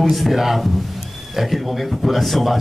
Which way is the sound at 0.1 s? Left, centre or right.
Centre.